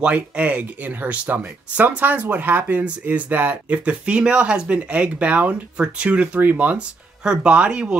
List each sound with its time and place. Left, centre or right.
0.0 s speech: right
7.2 s speech: right